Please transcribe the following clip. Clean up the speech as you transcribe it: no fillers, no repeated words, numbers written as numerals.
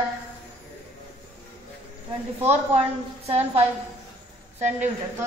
24.75 centimetre. तो।